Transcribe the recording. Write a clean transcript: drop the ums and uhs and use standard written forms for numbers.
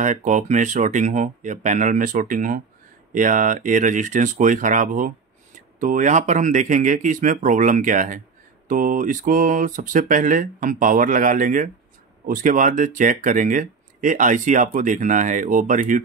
है कॉफ में शॉर्टिंग हो या पैनल में शॉर्टिंग हो या ये रजिस्टेंस कोई ख़राब हो। तो यहाँ पर हम देखेंगे कि इसमें प्रॉब्लम क्या है। तो इसको सबसे पहले हम पावर लगा लेंगे, उसके बाद चेक करेंगे। ये आईसी आपको देखना है ओवर हीट।